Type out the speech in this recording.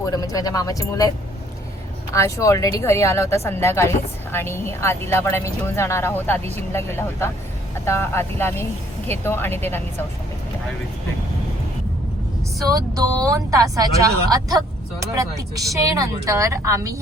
पोरं म्हणजे माझ्या मामाची मुलं आहेत. आशू ऑलरेडी घरी आला होता संध्याकाळीच आणि आदीला पण आम्ही घेऊन जाणार आहोत. आधी जिमला गेला होता, आता आदीला आम्ही घेतो आणि ते आम्ही जाऊ शॉपिंगला. सो 2 तासाच्या अथक प्रतीक्षेनंतर आम्ही.